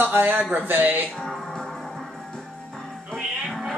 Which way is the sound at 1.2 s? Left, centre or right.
Centre.